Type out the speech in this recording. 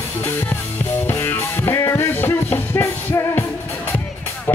There is superstition.